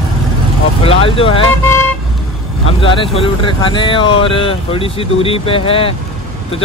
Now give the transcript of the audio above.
और फिलहाल जो है हम जा रहे हैं छोले भटूरे खाने और थोड़ी सी दूरी पे है। तो।